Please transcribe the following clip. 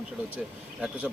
সেটা হচ্ছে একটা হচ্ছে।